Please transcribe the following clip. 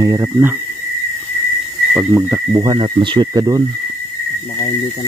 Mahirap na. Pag magtakbuhan at mashoot ka doon. Baka hindi ka.